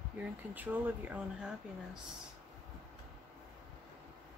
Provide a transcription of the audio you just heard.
You're in control of your own happiness.